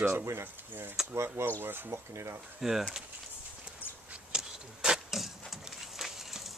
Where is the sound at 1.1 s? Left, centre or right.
Right.